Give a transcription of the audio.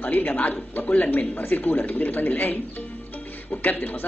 قليل جمعته وكلا من مارسيل كولر المدير الفني للأهلي والكابتن حسام.